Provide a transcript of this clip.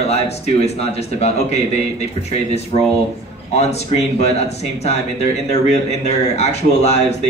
Lives too. It's not just about, okay, they portray this role on screen, but at the same time, in their actual lives, they